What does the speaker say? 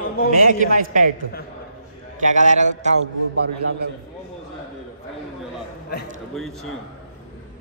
Vem aqui mais perto. Que a galera tá o barulho lá. Uma mãozinha dele, ó. Uma mãozinha lá. É bonitinho.